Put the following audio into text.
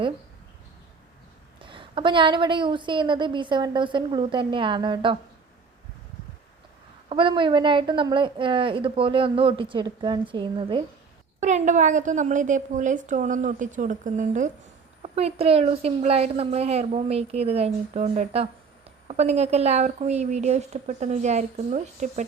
അപ്പോൾ ഞാനിവിടെ യൂസ് ചെയ്യുന്നത് B7000 glue തന്നെയാണ് കേട്ടോ. അപ്പോൾ ഇത് മുഴുവനായിട്ടും നമ്മൾ ഇതുപോലെ ഒന്ന് ഒട്ടിച്ചെടുക്കുകയാണ് ചെയ്യുന്നത്. രണ്ട് ഭാഗത്തും നമ്മൾ ഇതേപോലെ സ്റ്റോൺ ഒന്ന് ഒട്ടിച്ചു കൊടുക്കുന്നുണ്ട്. അപ്പോൾ ഇത്രയേ ഉള്ളൂ, സിമ്പിളായിട്ട് നമ്മൾ hair bow make ചെയ്ത് കഴിഞ്ഞിട്ടുണ്ട് കേട്ടോ. അപ്പോൾ നിങ്ങൾക്ക് എല്ലാവർക്കും ഈ വീഡിയോ ഇഷ്ടപ്പെട്ടെന്ന് വിചാരിക്കുന്നു. ഇഷ്ടപ്പെട്ട